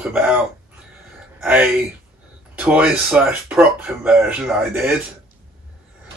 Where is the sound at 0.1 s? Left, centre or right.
Centre.